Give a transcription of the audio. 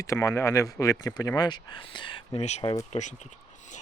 Літом, а не в липні, понімаєш? Не мішай, от точно тут.